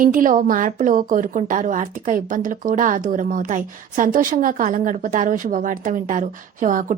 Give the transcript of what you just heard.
ఇంటిలో మార్పులు కోరుకుంటారు. ఆర్థిక ఇబ్బందులు కూడా దూరం అవుతాయి. సంతోషంగా కాలం గడుపుతారు. శుభవార్త వింటారు.